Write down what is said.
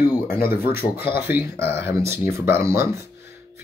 Another virtual coffee. I haven't seen you for about a month.